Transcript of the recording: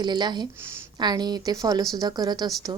केलेलं आहे आणि ते फॉलोसुद्धा करत असतो.